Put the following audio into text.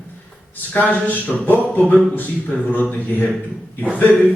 Скажеш, що Бог побив усіх первородних Єгипту і вивів.